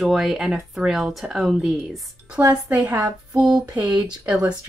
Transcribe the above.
Joy and a thrill to own these. Plus, they have full page illustrations.